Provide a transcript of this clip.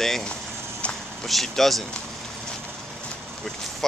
But she doesn't. Which